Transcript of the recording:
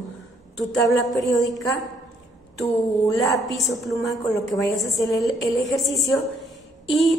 Tu tabla periódica, tu lápiz o pluma con lo que vayas a hacer el ejercicio y